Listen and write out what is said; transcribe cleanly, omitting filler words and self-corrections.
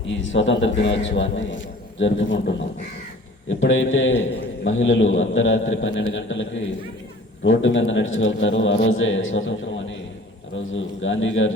ఈ స్వాతంత్ర దినోత్సవాన్ని జరుపుకుంటున్నాం. ఎప్పుడైతే మహిళలు అర్ధరాత్రి 12 గంటలకి రోడ్డు మీద నడిచి వెళ్తారో ఆ రోజే స్వతంత్రం అని ఆ రోజు గాంధీ గారు.